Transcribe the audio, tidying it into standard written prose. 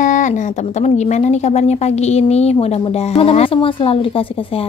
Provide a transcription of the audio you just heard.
Nah teman-teman, gimana nih kabarnya pagi ini? Mudah-mudahan teman-teman semua selalu dikasih kesehatan.